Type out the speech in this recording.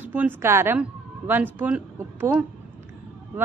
Spoons కారం, 1 spoon ఉప్పు.